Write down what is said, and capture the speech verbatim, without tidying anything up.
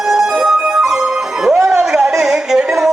ನೋಡದ್ ಗಾಡಿ ಗೇಟಿನ.